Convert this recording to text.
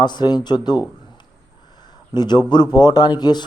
ఆశ్రయించొద్దు. నీ జబ్బులు పోవటానికి యేసు.